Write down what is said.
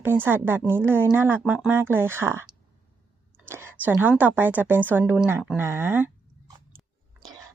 เป็นสัตว์แบบนี้เลยน่ารักมาก ๆ เลยค่ะ ส่วนห้องต่อไปจะเป็นโซนดูหนังนะ